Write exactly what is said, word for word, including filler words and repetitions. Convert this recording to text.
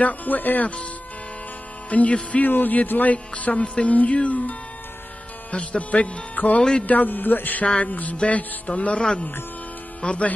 Up wi' earth, and you feel you'd like something new, there's the big collie dug that shags best on the rug, or the.